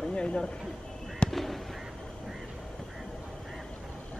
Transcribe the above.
ഇറങ്ങി അതിനിടക്ക്.